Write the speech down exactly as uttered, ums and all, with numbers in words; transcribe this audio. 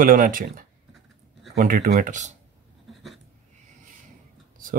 Eleven add చేయండి, twenty two metres. So.